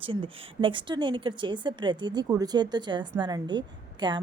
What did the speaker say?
Next నేను ఇక్కడ చేసే ప్రతిదీ కుడి చేతితో చేస్తున్నానండి.